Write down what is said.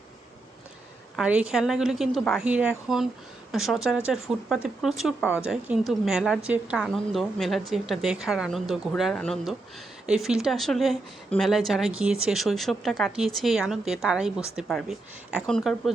আর এই খেলনাগুলি কিন্তু বাহিরে এখন সচরাচর ফুটপাতে প্রচুর পাওয়া যায়, কিন্তু মেলার যে একটা আনন্দ, মেলার যে একটা দেখার আনন্দ, ঘোরার আনন্দ, এই ফিলটা আসলে মেলায় যারা গিয়েছে, শৈশবটা কাটিয়েছে এই আনন্দে, তারাই বুঝতে পারবে। এখনকার।